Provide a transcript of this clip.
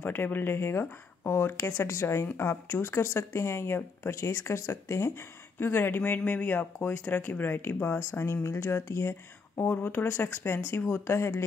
Comfortable रहेगा और कैसा डिज़ाइन आप चूज़ कर सकते हैं या परचेज़ कर सकते हैं, क्योंकि रेडीमेड में भी आपको इस तरह की वैरायटी बआसानी मिल जाती है और वो थोड़ा सा एक्सपेंसिव होता है।